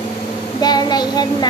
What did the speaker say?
Then I have